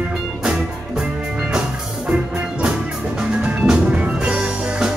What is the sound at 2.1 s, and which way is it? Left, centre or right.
Music, centre.